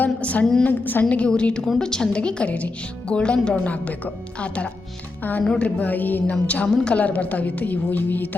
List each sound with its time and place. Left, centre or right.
0.0 s a woman's voice: left
1.0 s a woman's voice: centre